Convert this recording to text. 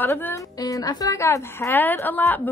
Lot of them, and I feel like I've had a lot.